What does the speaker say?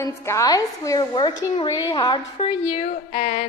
Guys, we're working really hard for you and